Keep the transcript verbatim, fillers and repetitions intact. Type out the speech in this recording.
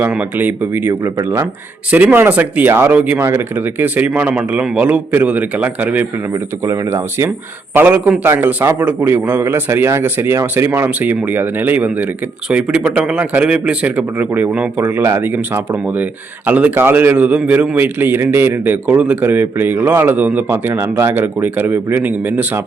வாங்க மக்களே, இப்போ வீடியோக்குள்ளே போயிடலாம். செரிமான சக்தி ஆரோக்கியமாக இருக்கிறதுக்கு, செரிமான மண்டலம் வலு பெறுவதற்கெல்லாம் கருவேப்பிலை நம்ம எடுத்துக்கொள்ள வேண்டியது அவசியம். பலருக்கும் தாங்கள் சாப்பிடக்கூடிய உணவுகளை சரியாக சரியாக செரிமானம் செய்ய முடியாத நிலை வந்து இருக்குது. ஸோ இப்படிப்பட்டவங்கெல்லாம் கருவேப்பிலை சேர்க்கப்பட்டிருக்கக்கூடிய உணவுப் பொருட்களை அதிகம் சாப்பிடும்போது, அல்லது காலையில் எழுந்ததும் வெறும் வயிற்றில் இரண்டே இரண்டு கொழுந்து கருவேப்பிலைகளோ அல்லது வந்து பார்த்தீங்கன்னா நன்றாக இருக்கக்கூடிய கருவேப்பிலையோ நீங்கள் மென்று சாப்பிட்டு.